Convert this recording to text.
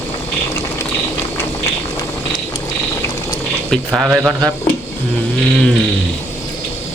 ปิดฝาไว้ก่อนครับ